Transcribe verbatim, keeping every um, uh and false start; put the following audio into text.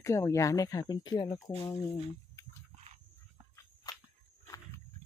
เครือบักยางเนี่ยค่ะ เป็นเครือละคงเอาเง